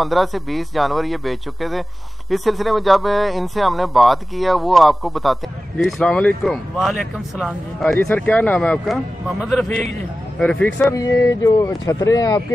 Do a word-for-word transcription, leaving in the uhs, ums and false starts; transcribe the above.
पंद्रह से बीस जानवर ये बेच चुके थे। इस सिलसिले में जब इनसे हमने बात की है, वो आपको बताते हैं। जी, अस्सलाम वालेकुम। वालेकुम सलाम जी। जी सर, क्या नाम है आपका? मोहम्मद रफीक जी। रफीक साहब, ये जो छतरे हैं आपके।